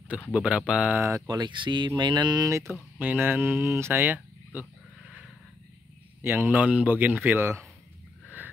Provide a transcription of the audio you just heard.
Tuh beberapa koleksi mainan itu, mainan saya tuh yang non bougainville.